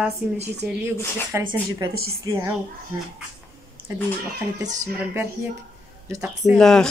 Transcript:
راسي مشيت عليا وقلت لك خليتها نجيب بعدا شي سليعه. هذه وقيلا دات شي مرة البارح ياك جات قصيرة. لا.